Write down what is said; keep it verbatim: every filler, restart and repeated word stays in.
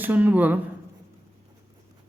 Sonunu bulalım.